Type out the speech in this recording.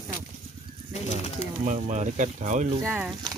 មកនេះកាត់ក្រោយលូ ចា។